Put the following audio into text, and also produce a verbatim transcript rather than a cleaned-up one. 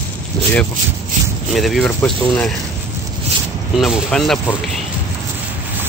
Me debí, me debí haber puesto una, una bufanda porque